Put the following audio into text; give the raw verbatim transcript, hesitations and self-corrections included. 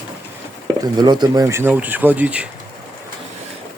Tym wylotem mają się nauczyć chodzić.